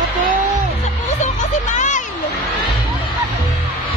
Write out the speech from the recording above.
Sa puso ko si Mile!